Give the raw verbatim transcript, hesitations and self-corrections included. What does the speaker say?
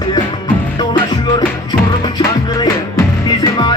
Dolaşıyor Çorum'un Çankırı'yı. Bizim.